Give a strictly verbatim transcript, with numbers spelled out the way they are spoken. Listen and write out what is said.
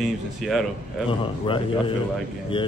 Teams in Seattle ever. Uh-huh, right, yeah, I feel yeah. like. And Yeah.